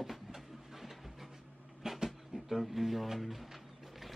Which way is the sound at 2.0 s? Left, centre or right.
Centre.